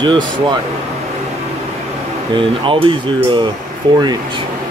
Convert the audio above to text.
Just slightly. And all these are 4-inch.